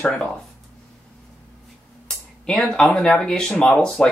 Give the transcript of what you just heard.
Turn it off. And on the navigation models like